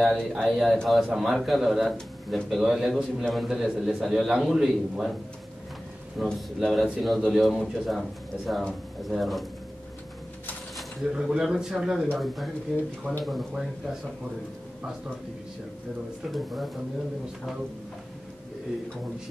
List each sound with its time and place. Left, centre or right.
0.0 s a man's voice: centre
6.2 s a man's voice: centre
10.8 s a man's voice: centre
16.3 s a man's voice: centre